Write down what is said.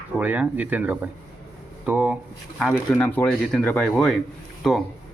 સોળિયા જીતેન્દ્રભાઈ. તો આ વ્યક્તિનું નામ સોળિયા જીતેન્દ્રભાઈ હોય તો.